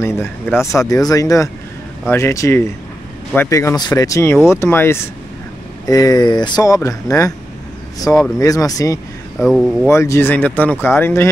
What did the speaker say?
Ainda. Graças a Deus ainda a gente vai pegando os fretinhos em outro, mas sobra, né? Sobra, mesmo assim, o óleo diesel ainda tá no cara, ainda.